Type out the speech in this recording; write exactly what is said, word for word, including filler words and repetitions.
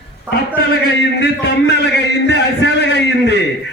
తత్తెలగయ్యింది, తొమ్మెలగయ్యింది, అసెలగయ్యింది.